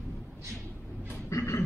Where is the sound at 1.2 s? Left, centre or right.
Left.